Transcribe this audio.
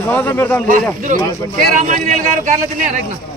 K Ramanjaneyulu గారు గార్ల తిన్నే right.